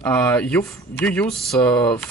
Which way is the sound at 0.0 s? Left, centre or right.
Centre.